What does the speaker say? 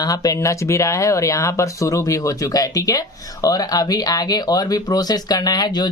यहाँ पे नच भी रहा है और यहाँ पर शुरू भी हो चुका है, ठीक है। और अभी आगे और भी प्रोसेस करना है, जो।